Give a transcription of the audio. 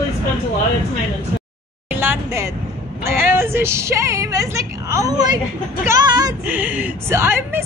Spent a lot of time until I landed. It was a shame. It's like, oh my God. So I missed.